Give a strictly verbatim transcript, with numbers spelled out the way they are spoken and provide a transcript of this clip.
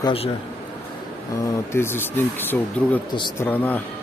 Покажа. Тези снимки са от другата страна.